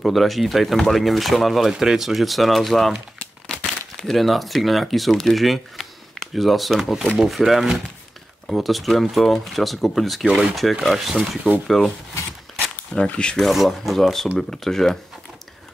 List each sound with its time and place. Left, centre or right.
0.0 s speech: centre
11.1 s speech: centre
11.6 s speech: centre
12.9 s speech: centre
13.5 s speech: centre